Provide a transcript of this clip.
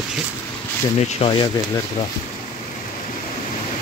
Günlük kirayə verilir bura.